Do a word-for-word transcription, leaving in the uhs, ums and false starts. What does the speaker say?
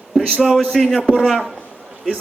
Прийшла осіння пора. І